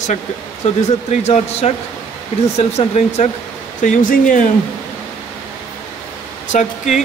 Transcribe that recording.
Chuck. So this is a 3-jaw chuck. It is a self-centering chuck. So using a chuck key.